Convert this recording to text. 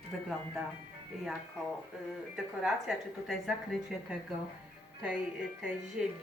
Wygląda jako dekoracja, czy tutaj zakrycie tej ziemi.